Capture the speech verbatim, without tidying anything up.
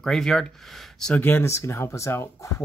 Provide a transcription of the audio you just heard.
Graveyard. So again, it's gonna help us out.